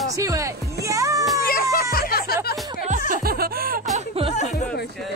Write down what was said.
She went, yes!